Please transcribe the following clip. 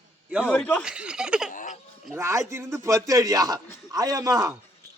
இது வரைக்கும். ராத்திரிந்து 10 அடியா ஆயாமா.